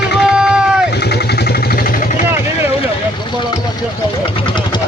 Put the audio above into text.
નીકળે.